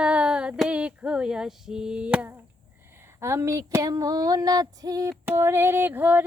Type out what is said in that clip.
দেখো আসিয়া, আমি কেমন আছি পরের ঘরে।